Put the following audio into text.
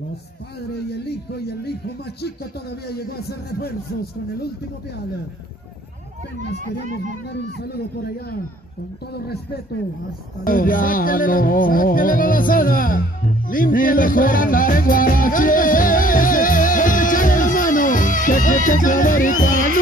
Los padres y el hijo más chico todavía llegó a hacer refuerzos con el último pial. Apenas queríamos mandar un saludo por allá, con todo respeto. Hasta sáquele la lazada. Límpiele mejor andar en guarache. Hay que echarle la mano. Que americano.